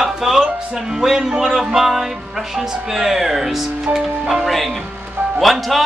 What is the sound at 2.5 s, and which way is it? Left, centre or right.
Speech, centre.